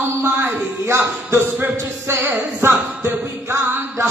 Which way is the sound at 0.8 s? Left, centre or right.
Right.